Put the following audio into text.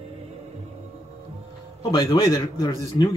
Oh, by the way, there's this new